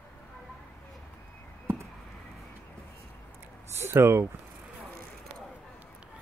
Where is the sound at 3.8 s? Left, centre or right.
Right.